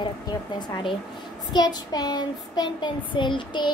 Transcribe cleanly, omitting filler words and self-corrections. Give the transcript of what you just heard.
रखती हूँ अपने सारे sketch pens, pen pencil, tape.